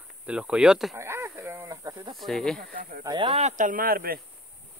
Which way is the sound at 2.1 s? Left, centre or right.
Centre.